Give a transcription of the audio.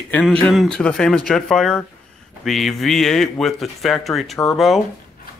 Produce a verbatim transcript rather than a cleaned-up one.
Engine to the famous Jetfire, the V eight with the factory turbo.